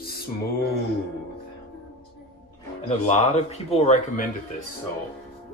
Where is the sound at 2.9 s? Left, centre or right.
Centre.